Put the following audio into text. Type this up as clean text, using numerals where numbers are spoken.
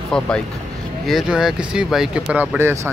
For bike. ये जो है किसी भी बाइक के ऊपर आप बड़े आसानी।